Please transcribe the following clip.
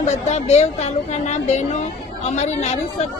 બધા બેવ તાલુકાના બહેનો, અમારી નારી શક્તિ.